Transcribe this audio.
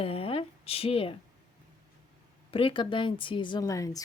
Чи при каденції Зеленського.